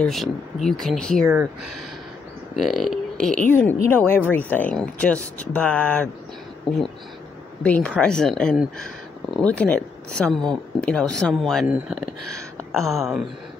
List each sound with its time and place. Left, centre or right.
0.0 s speech: centre
2.5 s speech: centre
7.6 s speech: centre